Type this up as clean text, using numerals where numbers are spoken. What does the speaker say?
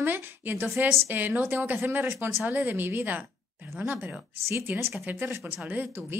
Y entonces no tengo que hacerme responsable de mi vida. Perdona, pero sí tienes que hacerte responsable de tu vida.